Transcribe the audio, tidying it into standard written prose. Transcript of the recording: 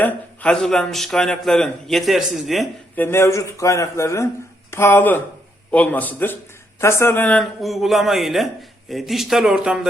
Hazırlanmış kaynakların yetersizliği ve mevcut kaynakların pahalı olmasıdır. Tasarlanan uygulama ile dijital ortamda.